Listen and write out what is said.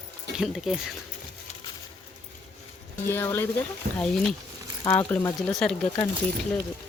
కిందకేసాను. ఏ అవ్వలేదు కదా, అయిని ఆకుల మధ్యలో సరిగ్గా కనిపించట్లేదు.